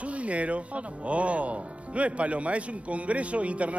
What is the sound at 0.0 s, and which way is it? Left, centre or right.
Speech, right.